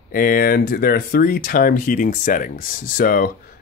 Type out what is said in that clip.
And there are three timed heating settings. So